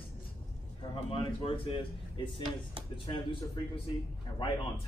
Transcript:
How harmonics works is it sends the transducer frequency and right on